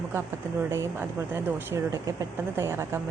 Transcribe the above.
നമുക്ക് അപ്പത്തിന്റെ കൂടെയും അതുപോലെ തന്നെ ദോശയുടെ കൂടെയൊക്കെ പെട്ടെന്ന് തയ്യാറാക്കാൻ.